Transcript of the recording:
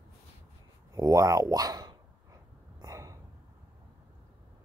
Wow.